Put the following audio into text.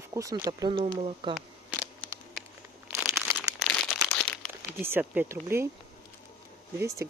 Вкусом топленого молока. 55 рублей, 200.